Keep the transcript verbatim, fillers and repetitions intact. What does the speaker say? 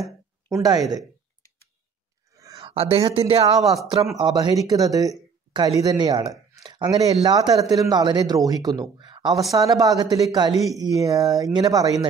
ഉണ്ടായത്. അദ്ദേഹത്തിന്റെ ആ വസ്ത്രം അപഹരിക്കുന്നത് കലി തന്നെയാണ്. അങ്ങനെ എല്ലാ തരത്തിലും നളനെ ദ്രോഹിക്കുന്നു. അവസാന ഭാഗത്തിൽ കലി ഇങ്ങനെ പറയുന്നുണ്ട്.